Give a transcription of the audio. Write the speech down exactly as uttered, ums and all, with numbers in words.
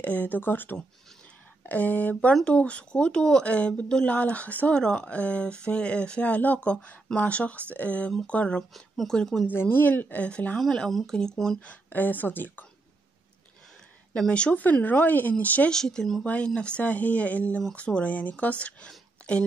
تجارته. برضو سقوطه بتدل على خسارة في في علاقة مع شخص مقرب، ممكن يكون زميل في العمل أو ممكن يكون صديق. لما يشوف الرائي إن شاشة الموبايل نفسها هي اللي مكسورة، يعني كسر.